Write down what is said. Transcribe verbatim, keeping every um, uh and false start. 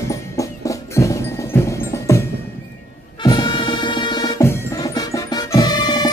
(no speech)